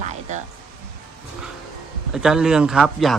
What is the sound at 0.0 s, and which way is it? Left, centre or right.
Music, centre.